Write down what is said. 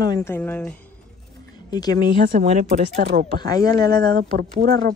99. Y que mi hija se muere por esta ropa. A ella le ha dado por pura ropa.